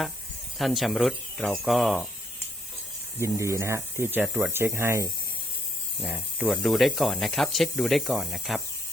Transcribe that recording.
ท่านชำรุดเราก็ ยินดีนะฮะที่จะตรวจเช็คให้ นะตรวจดูได้ก่อนนะครับ เช็คดูได้ก่อนนะครับ